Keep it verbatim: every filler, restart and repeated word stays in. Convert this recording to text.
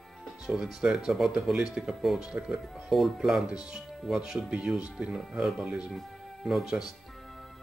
So it's, the, it's about the holistic approach, like the whole plant is what should be used in herbalism, not just.